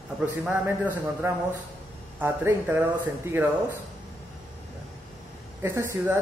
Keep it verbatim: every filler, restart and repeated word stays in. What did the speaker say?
Aproximadamente nos encontramos a treinta grados centígrados. Esta ciudad